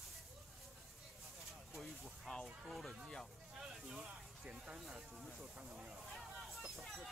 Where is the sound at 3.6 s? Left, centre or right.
Centre.